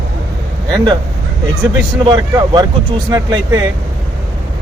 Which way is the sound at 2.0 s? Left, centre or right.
Centre.